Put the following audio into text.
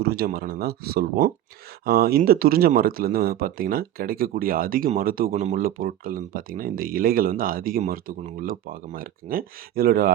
துருஞ்ச மரம்னு தான் சொல்வோம். இந்த துருஞ்ச மரத்துலேருந்து வந்து பார்த்திங்கன்னா கிடைக்கக்கூடிய அதிக மருத்துவ குணமுள்ள பொருட்கள் வந்து பார்த்திங்கன்னா இந்த இலைகள் வந்து அதிக மருத்துவ குணமுள்ள பாகமாக இருக்குங்க. இதோட.